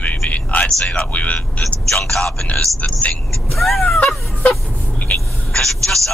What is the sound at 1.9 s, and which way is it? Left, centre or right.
Speech, centre.